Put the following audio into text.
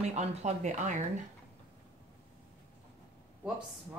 Let me unplug the iron. Whoops.